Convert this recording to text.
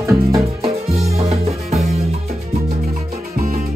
(no speech)